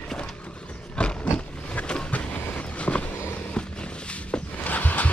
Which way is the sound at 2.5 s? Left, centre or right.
Left.